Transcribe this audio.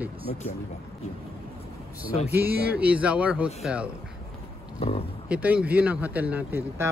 Ok, on y va. So here is our hotel. Ito yung view ng hotel natin.